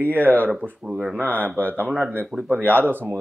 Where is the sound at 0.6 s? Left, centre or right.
Centre.